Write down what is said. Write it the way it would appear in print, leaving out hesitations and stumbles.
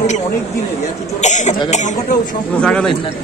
অনেক দিনের এত সংখ্যাটাও জায়গা নাই।